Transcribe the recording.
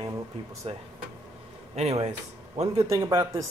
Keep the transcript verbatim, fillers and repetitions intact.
What people say. Anyways, one good thing about this.